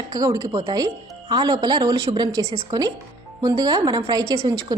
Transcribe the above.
చక్కగా ఉడికిపోతాయి. ఆ లోపల రోలు శుభ్రం చేసేసుకొని ముందుగా మనం ఫ్రై చేసి ఉంచుకున్న.